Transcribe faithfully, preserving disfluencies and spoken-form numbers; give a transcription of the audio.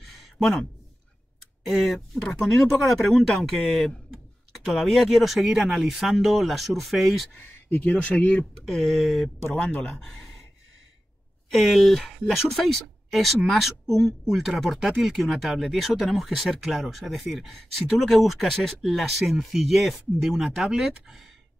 Bueno, eh, respondiendo un poco a la pregunta, aunque todavía quiero seguir analizando la Surface y quiero seguir eh, probándola. El, la Surface es más un ultraportátil que una tablet, y eso tenemos que ser claros. Es decir, si tú lo que buscas es la sencillez de una tablet,